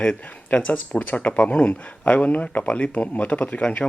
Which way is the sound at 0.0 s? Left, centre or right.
Left.